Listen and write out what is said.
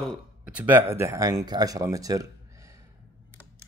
تبعده عنك 10 متر.